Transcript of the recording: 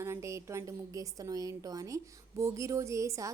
అంటే ఎటువంటి ముగ్గు వేస్తానో ఏంటో అని. భోగి రోజు వేసా.